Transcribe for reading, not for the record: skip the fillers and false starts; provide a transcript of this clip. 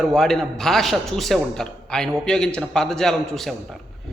వాడిన భాష చూసే ఉంటారు, ఆయన ఉపయోగించిన పదజాలం చూసే ఉంటారు.